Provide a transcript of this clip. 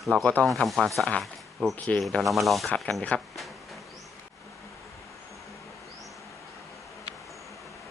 เราก็ต้องทำความสะอาดโอเคเดี๋ยวเรามาลองขัดกันเลยครับ